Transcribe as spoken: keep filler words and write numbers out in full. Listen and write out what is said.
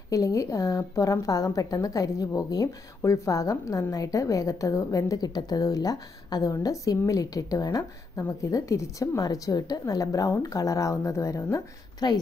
ഇല്ലെങ്കിൽ പുറം ഭാഗം പെട്ടെന്ന് കരിഞ്ഞു പോവുകയും ഉൾഭാഗം നന്നായിട്ട് വേഗത്തതും വെന്ത് കിട്ടത്തതുമില്ല. അതുകൊണ്ട് സിമ്മിലിട്ടിട്ട് വേണം നമുക്കിത് തിരിച്ചും മറിച്ചും ഇട്ട് നല്ല ബ്രൗൺ കളറാവുന്നത് വരെ ഒന്ന് ഫ്രൈ.